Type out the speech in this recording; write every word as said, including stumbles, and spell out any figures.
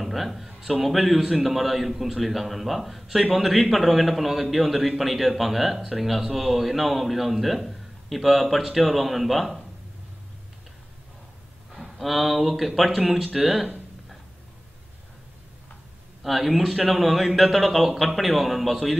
பண்ணுறேன். So mobile வியூஸும் இந்த மாதிரி தான் இருக்கும்னு சொல்லியிருக்காங்க நண்பா. ஸோ இப்போ வந்து ரீட் பண்ணுறவங்க என்ன பண்ணுவாங்க, இப்படியே வந்து ரீட் பண்ணிகிட்டே இருப்பாங்க, சரிங்களா? ஸோ என்ன ஆகும் அப்படின்னா வந்து இப்போ படிச்சுட்டே வருவாங்க நண்பா. ஓகே, படித்து முடிச்சுட்டு முடிச்சுட்டு என்ன பண்ணுவாங்க, இந்த இடத்தோட கட் பண்ணிடுவாங்க நண்பா. ஸோ இது.